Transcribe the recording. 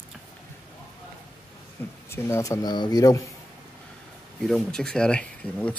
Trên phần ghi đông của chiếc xe đây thì cũng được.